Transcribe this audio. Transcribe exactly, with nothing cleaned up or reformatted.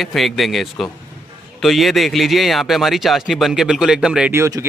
फेंक देंगे इसको। तो ये देख लीजिए यहाँ पे हमारी चाशनी बन के बिल्कुल एकदम रेडी हो चुकी है।